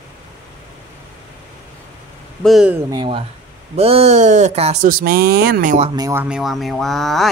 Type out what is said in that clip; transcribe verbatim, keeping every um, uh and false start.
Be, mewah. Be, kasus men, mewah, mewah, mewah, mewah.